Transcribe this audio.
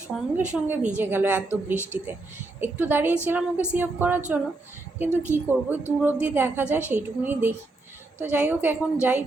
সঙ্গে সঙ্গে ভিজে গেল এত বৃষ্টিতে। একটু দাঁড়িয়েছিলাম ওকে সি অফ করার জন্য, কিন্তু কী করবো, দূর অবধি দেখা যায় সেইটুকুনি দেখি। তো যাই হোক, এখন যাই।